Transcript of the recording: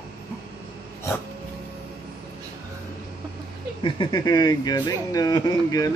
Galing no, galing.